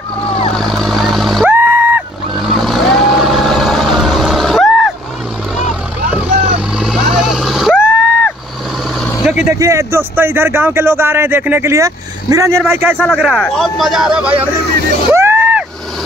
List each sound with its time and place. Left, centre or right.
0.3 s vehicle: centre
1.5 s a sound: right
2.3 s vehicle: centre
6.7 s vehicle: centre
7.7 s vehicle: left
9.2 s vehicle: centre
9.5 s speech: right
11.7 s speech: right
12.9 s speech: centre
15.1 s vehicle: right